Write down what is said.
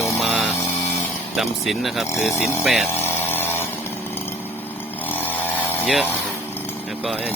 ยมมา จำศีลนะครับ ถือศีลแปด เยอะนะครับแล้วก็